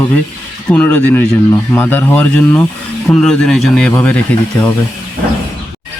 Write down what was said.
হবে 15 দিনের জন্য, মাদার হওয়ার জন্য 15 দিনের জন্য এভাবে রেখে দিতে হবে।